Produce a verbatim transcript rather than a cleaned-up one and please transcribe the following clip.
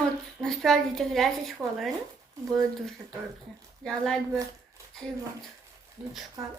От, насправді тих десять хвилин були дуже добрі. Я ледве цей от дочекала.